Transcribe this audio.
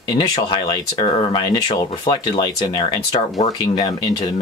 initial highlights or my initial reflected lights in there and start working them into the